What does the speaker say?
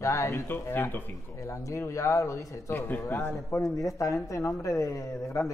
Agrupamiento 105. El Angliru ya lo dice todo, ya le ponen directamente nombre de grandes.